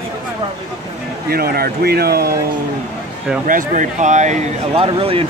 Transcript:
You know, an Arduino, Raspberry Pi, a lot of really